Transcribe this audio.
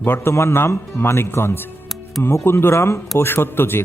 বর্তমান নাম মানিকগঞ্জ। মুকুন্দরাম ও সত্যজিৎ।